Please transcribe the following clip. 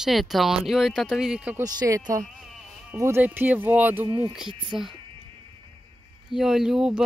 Šeta on. Joj, tata vidi kako šeta. Vuda i pije vodu, mukica. Joj, ljubav.